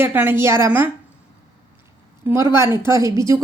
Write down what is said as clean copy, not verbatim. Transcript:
અટાણે હિયારામાં મરવાની થઈ, બીજું.